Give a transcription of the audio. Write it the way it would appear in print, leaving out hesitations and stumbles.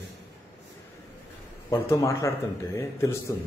వాళ్ళతో మాట్లాడుతుంటే తెలుస్తుంది.